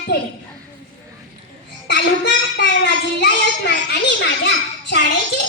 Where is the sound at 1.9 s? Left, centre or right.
Left.